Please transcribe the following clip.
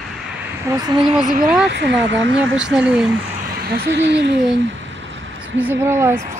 Просто на него забираться надо, а мне обычно лень. А сегодня не лень. Сегодня забралась.